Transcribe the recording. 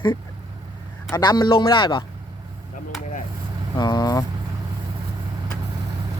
เอาดำมันลงไม่ได้ป่ะ ดำลงไม่ได้ อ๋อ